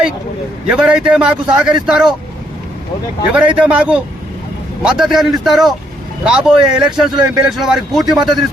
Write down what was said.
ఎవరైతే మాకు సహకరిస్తారో, ఎవరైతే మాకు మద్దతుగా నిలుస్తారో రాబోయే ఎలక్షన్స్ లో, ఎంపీ ఎలక్షన్ వారికి పూర్తి మద్దతు.